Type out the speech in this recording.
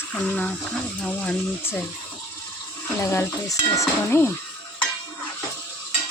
కున్నాక ఇలా one side ఇలా కలిపేసేసుకొని.